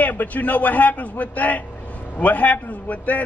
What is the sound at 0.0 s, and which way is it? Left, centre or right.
A man's voice, left.